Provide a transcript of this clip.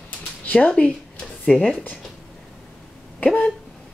Shelby, sit. Come on.